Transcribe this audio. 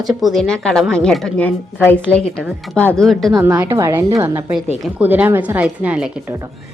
കുറച്ച് പുതിന കടം വാങ്ങി കേട്ടോ ഞാൻ റൈസിലേക്ക് ഇട്ടത്. അപ്പോൾ അതും ഇട്ട് നന്നായിട്ട് വഴണ്ട് വന്നപ്പോഴത്തേക്കും കുതിരാൻ വെച്ച റൈസിനെ അതിലേക്ക് ഇട്ടു കേട്ടോ.